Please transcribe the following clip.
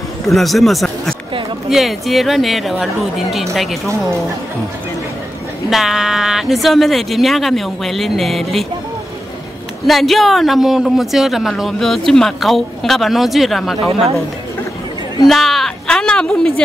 Tunasema Ye syĩtwa nĩtawa Luthi Ndinda Kĩtũng'ũ. Na nĩsomethetye myaka 22. Na ndyoona mũndũ mũseo ta Malombe ũsu Makau, ngavana ũsu wĩtawa Makau Malombe. Na anambumisye.